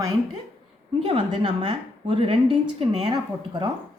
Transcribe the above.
Point இங்கே வந்து நம்ம ஒரு 2 இன்ச்சுக்கு நேராக போட்டுக்கிறோம்.